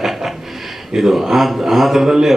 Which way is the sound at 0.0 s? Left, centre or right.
Centre.